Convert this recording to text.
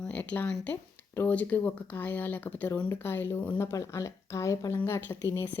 ఎట్లా అంటే రోజుకి ఒక కాయ లేకపోతే 2 కాయలు ఉన్న అలా కాయ పళంగా అట్లా తినేసే.